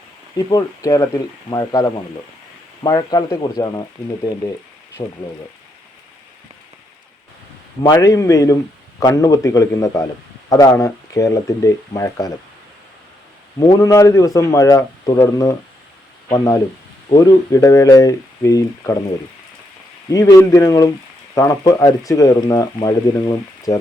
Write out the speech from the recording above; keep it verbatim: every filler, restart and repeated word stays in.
ഇപ്പോൾ കേരളത്തിൽ മഴക്കാലമാണല്ലോ. മഴക്കാലത്തെക്കുറിച്ചാണ് ഇന്നത്തെ എന്റെ ഷോർട്ട് വ്ലോഗ്. മഴയും വെയിലും കണ്ണുപൊത്തി കളിക്കുന്ന കാലം, അതാണ് കേരളത്തിന്റെ മഴക്കാലം. മൂന്ന് നാല് ദിവസം മഴ തുടർന്ന് വന്നാലും ഒരു ഇടവേളയായി വെയിൽ കടന്നു വരും. ഈ വെയിൽ ദിനങ്ങളും തണുപ്പ് അരിച്ചു കയറുന്ന മഴ ദിനങ്ങളും ചേർന്ന്.